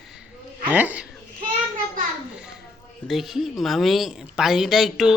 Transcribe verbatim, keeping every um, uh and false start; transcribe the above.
হ্যাঁ। হ্যাঁ, আমরা পারবো। দেখি মামি, পানিটা একটু।